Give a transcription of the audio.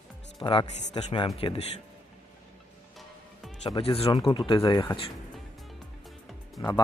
Sparaxis też miałem kiedyś. Trzeba będzie z żonką tutaj zajechać. Na